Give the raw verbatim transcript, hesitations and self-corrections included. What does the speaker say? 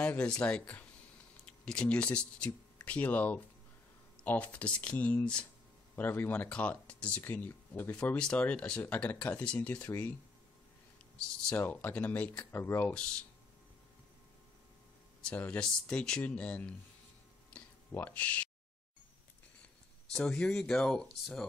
Is like you can use this to peel off, off the skins, whatever you want to cut the zucchini. Before we start it, I should, I'm gonna cut this into three. So I'm gonna make a rose. So just stay tuned and watch. So here you go. So.